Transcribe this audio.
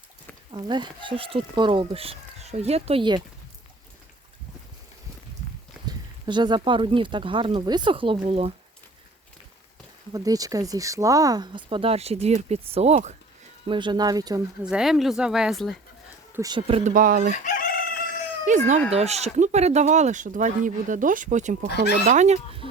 Але що ж тут поробиш? Що є, то є. Вже за пару днів так гарно висохло було. Водичка зійшла, господарчий двір підсох. Ми вже навіть он землю завезли, ту, що придбали. І знов дощик. Ну, передавали, що 2 дні буде дощ, потім похолодання.